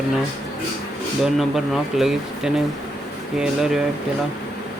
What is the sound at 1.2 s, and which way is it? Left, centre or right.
Speech, centre.